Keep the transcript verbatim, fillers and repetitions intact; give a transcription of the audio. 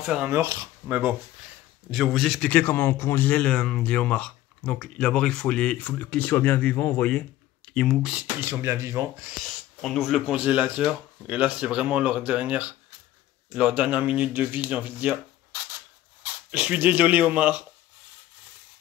Faire un meurtre, mais bon, je vais vous expliquer comment on congèle euh, des homards. Donc d'abord il faut les, il faut qu'ils soient bien vivants, vous voyez. Ils mouxent, ils sont bien vivants. On ouvre le congélateur et là c'est vraiment leur dernière, leur dernière minute de vie, j'ai envie de dire. Je suis désolé homard.